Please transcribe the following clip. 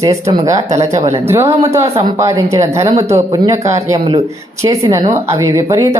శ్రేష్టముగా తలచవలెను. ద్రోహముతో సంపాదించిన ధనముతో పుణ్యకార్యములు చేసినను అవి విపరీత.